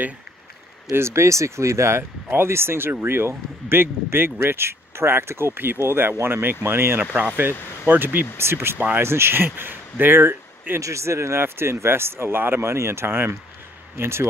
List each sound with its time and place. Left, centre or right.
0.9 s speech: right
7.0 s speech: right
10.8 s speech: right